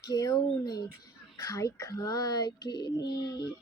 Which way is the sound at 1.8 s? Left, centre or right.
Left.